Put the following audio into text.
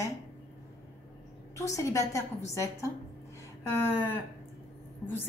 Tout célibataire que vous êtes, vous